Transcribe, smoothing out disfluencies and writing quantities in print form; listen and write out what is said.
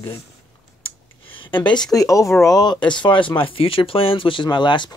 Good. And basically, overall, as far as my future plans, which is my last